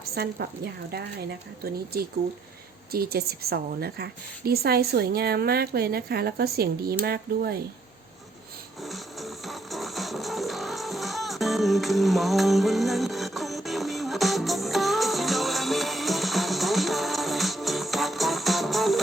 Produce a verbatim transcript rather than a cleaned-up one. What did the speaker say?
สั้นปรับยาวได้นะคะ ตัวนี้ G Good จี เจ็ดสิบสอง นะคะ ดีไซน์สวยงามมากเลยนะคะ แล้วก็เสียงดีมากด้วย ขึ้นมองบนนั้นคงไม่มีวัน If you know what I mean.